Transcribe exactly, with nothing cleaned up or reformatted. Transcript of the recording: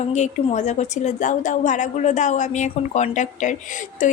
সঙ্গে একটু মজা করছিল, দাও দাও ভাড়াগুলো দাও, আমি এখন কন্ডাক্টর। তো।